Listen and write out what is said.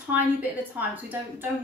Tiny bit at a time, so we don't